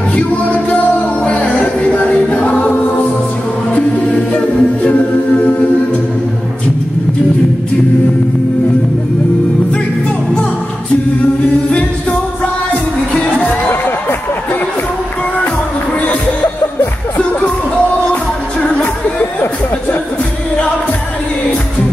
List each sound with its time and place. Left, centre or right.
0.1 s music: left
2.0 s a capella: left
4.3 s a capella: left
5.4 s music: left